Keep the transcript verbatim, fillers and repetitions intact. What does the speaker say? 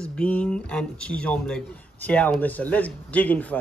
Bean and cheese omelette. Chia आउँदैछ। Let's dig in.